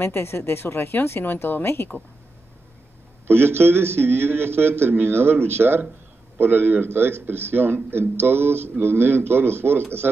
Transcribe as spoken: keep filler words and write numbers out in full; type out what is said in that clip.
De su región, sino en todo México. Pues yo estoy decidido, yo estoy determinado a luchar por la libertad de expresión en todos los medios, en todos los foros. Es